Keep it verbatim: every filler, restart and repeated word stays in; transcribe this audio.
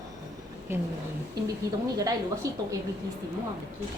เอ็น เอ็น บี พี ตรงนี้ก็ได้หรือว่าคลิกตรง เอ็น บี พี สีม่วงคลิก